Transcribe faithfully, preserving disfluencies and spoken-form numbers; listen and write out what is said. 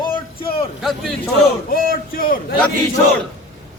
Vote चोर गद्दी छोड़, vote चोर गद्दी छोड़।